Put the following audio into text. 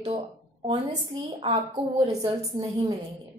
तो ऑनेस्टली आपको वो रिजल्ट्स नहीं मिलेंगे।